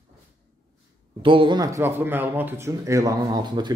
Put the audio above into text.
Dolğun ətraflı məlumat üçün elanın altında.